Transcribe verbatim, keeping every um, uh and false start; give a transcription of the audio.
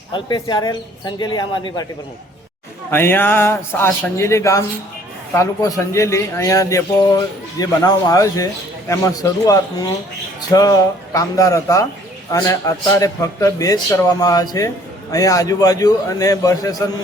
અલ્પેશ ચારેલ, સંજેલી આમ આદમી પાર્ટી પ્રમુખ. અહીંયા આ સંજેલી ગામ, તાલુકો સંજેલી, અહીંયા ડેપો જે બનાવવામાં આવે છે એમાં શરૂઆતમાં છ કામદાર હતા અને અત્યારે ફક્ત બે જ કરવામાં આવે છે. અહીંયા આજુબાજુ અને બસ સ્ટેશન.